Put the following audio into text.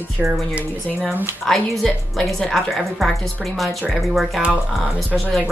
Secure when you're using them. I use it, like I said, after every practice pretty much, or every workout, especially like